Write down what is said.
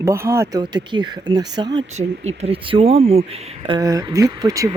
Багато таких насаджень і при цьому відпочивати.